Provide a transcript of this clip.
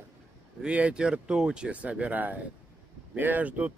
Ветер тучи собирает. Между